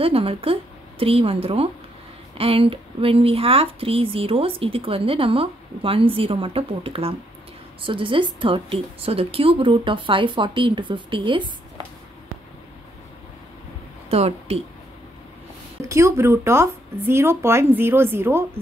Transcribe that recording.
நம்மளுக்கு 3 வந்துடும். And when we have 3 zeros, இதுக்கு வந்து நம்ம 1 0 மட்டும் போட்டுக்கலாம். So this is 30. So the cube root of 540 into 50 is 30. The cube root of 0.00.